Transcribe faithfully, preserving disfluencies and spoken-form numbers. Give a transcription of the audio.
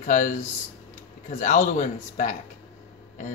Because, because Alduin's back.